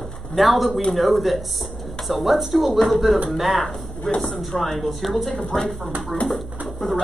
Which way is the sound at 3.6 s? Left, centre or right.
Centre.